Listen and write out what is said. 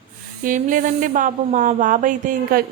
ఏం లేదండి బాబు, మా బాబు అయితే ఇంకా.